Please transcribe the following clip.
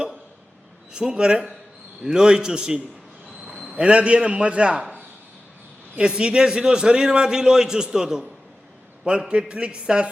શું કરે? લોહી ચૂસી લે. એનાથી એને મજા. એ સીધે સીધો શરીરમાંથી લોહી ચૂસતો હતો, પણ કેટલીક સાસુ.